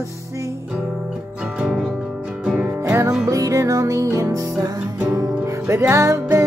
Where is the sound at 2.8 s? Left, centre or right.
Right.